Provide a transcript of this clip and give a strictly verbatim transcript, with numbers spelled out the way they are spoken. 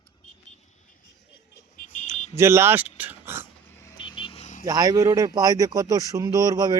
যে লাস্ট যে হাইওয়ে রোডের পাশ দিয়ে কত সুন্দরভাবে।